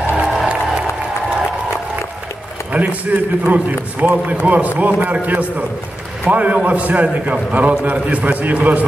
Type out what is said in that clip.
Алексей Петрухин, сводный хор, сводный оркестр. Павел Овсянников, народный артист России, художественный.